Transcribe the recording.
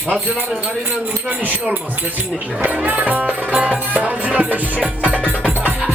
Sazcıların karıyla kızıyla işi olmaz kesinlikle. Savcılar eşek.